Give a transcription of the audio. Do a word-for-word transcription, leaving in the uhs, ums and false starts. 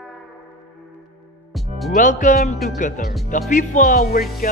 Welcome to Qatar, the FIFA World Cup.